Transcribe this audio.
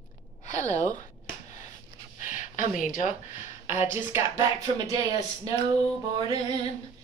Hello, I'm Angel. I just got back from a day of snowboarding.